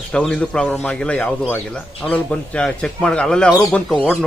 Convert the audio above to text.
ಸ್ಟವ್ನಿಂದು problem ಆಗಿಲ್ಲ, ಯಾವುದೂ ಆಗಿಲ್ಲ. ಅಲ್ಲಲ್ಲಿ ಬಂದು ಚೆಕ್ ಮಾಡಿ, ಅಲ್ಲಲ್ಲೇ ಅವರು ಬಂದು ಓಡ್.